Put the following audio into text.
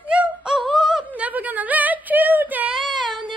You up, never gonna let you down.